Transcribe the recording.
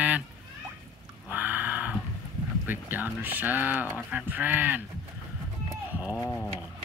Wow, a big dinosaur, friend. Oh.